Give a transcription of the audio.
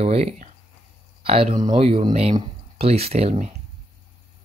Way, I don't know your name. Please tell me.